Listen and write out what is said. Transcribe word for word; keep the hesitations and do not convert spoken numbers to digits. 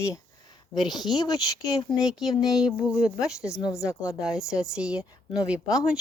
Верхівочки, на які в неї були, от бачите, знов закладаються оці нові пагончики.